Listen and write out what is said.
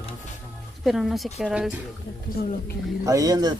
Pero no sé qué hora. Ahí en el.